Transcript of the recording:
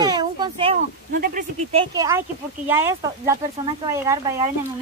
Un consejo, no te precipites que, ay, que porque ya esto, la persona que va a llegar en el momento.